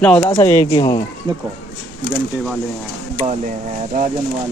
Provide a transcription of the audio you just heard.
ना होता सब एक ही हूँ। देखो जंटे वाले हैं, वाले हैं, राजन वाले।